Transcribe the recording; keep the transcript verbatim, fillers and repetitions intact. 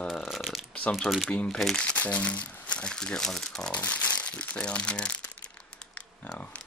Uh, some sort of bean paste thing. I forget what it's called. Does it say on here? No.